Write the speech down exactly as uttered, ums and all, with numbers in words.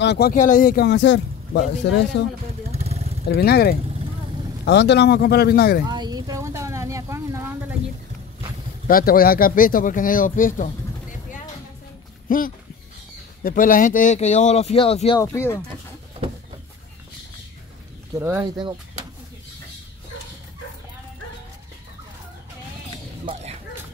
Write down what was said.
¿A cuál que ya le dije que van a hacer? ¿Va a hacer eso? ¿El vinagre? ¿A dónde lo vamos a comprar el vinagre? Ahí pregunta a la niña Juan y no van de la yita. Espérate, voy a sacar pisto porque no llevo pisto. ¿Mm? Después la gente dice que yo solo fiado, fiado, pido. Quiero ver si tengo. Vaya.